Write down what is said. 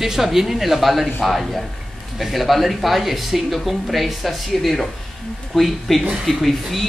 Stesso avviene nella balla di paglia, perché la balla di paglia, essendo compressa, sì è vero, quei pelucchi, quei fili